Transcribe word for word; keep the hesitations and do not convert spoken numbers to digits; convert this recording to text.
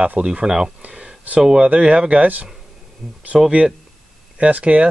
Half will do for now. So uh, there you have it, guys. Soviet S K S.